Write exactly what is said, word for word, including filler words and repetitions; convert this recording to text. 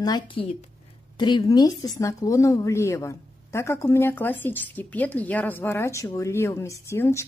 Накид. три вместе с наклоном влево. Так как у меня классические петли, я разворачиваю левыми стеночками.